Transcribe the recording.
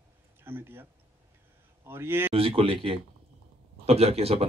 हमें दिया। और ये म्यूजिक को लेके, तब जाके ऐसा बना।